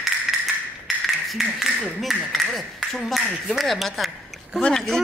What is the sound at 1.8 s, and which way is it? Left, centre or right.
Speech, centre.